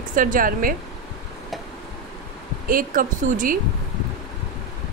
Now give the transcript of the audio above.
mixer jar में 1 cup सूजी,